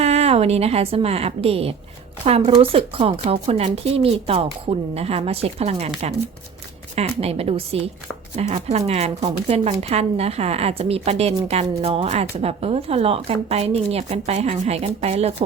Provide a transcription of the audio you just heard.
วันนี้นะคะจะมาอัปเดตความรู้สึกของเขาคนนั้นที่มีต่อคุณนะคะ มาเช็คพลังงานกัน อ่ะไหนมาดูซินะคะ พลังงานของเพื่อนๆบางท่านนะคะ อาจจะมีประเด็นกันเนาะอาจจะแบบเออทะเลาะกันไปนิ่งเงียบกันไปห่างหายกันไปเลิกคบ